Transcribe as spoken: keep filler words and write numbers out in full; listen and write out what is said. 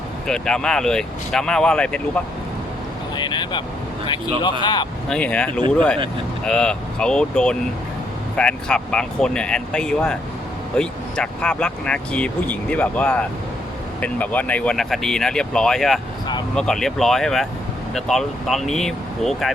เกิดดราม่าเลยดราม่าว่าอะไรเพชรรู้ปะ อะไรนะแบบนาคีลอกคราบ นี่ฮะรู้ด้วย เออเขาโดนแฟนคลับบางคนเนี่ยแอนตี้ว่าเฮ้ยจากภาพลักษณ์นาคีผู้หญิงที่แบบว่า เป็นแบบว่าในวรรณคดีนะเรียบร้อยใช่ป่ะ ครับ เมื่อก่อนเรียบร้อยใช่ไหมแต่ตอนตอนนี้โหกลาย